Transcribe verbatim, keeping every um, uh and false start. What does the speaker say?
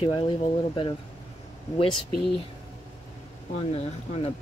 I leave a little bit of wispy on the on the